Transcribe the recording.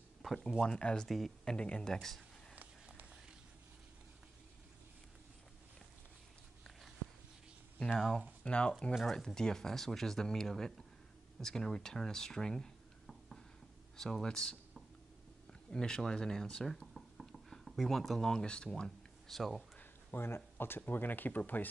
Put 1 as the ending index. Now I'm going to write the DFS, which is the meat of it. It's going to return a string. So let's initialize an answer. We want the longest one, so we're gonna keep replacing.